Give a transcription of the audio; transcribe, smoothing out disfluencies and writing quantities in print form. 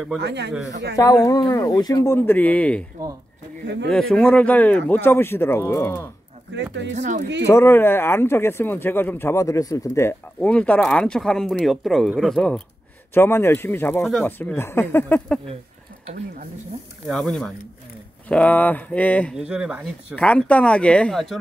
먼저, 아니, 예. 자, 오늘 오신 분들이 예, 숭어를 잘 못 잡으시더라고요. 그랬더니 속이 저를 아는 척 했으면 제가 좀 잡아드렸을 텐데 오늘따라 아는 척 하는 분이 없더라고요. 그래서 저만 열심히 잡아갖고 왔습니다. 예. 아버님 안 드시나? 예, 아버님 안. 예. 자, 예. 예전에 많이 드셨어요. 간단하게. 아, 저는.